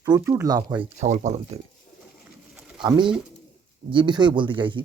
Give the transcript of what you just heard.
প্রচুর লাভ হয় ছাগল পালন থেকে। আমি যে বিষয়ে বলতে চাইছি।